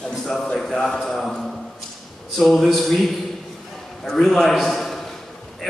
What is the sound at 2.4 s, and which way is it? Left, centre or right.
A man's voice, centre.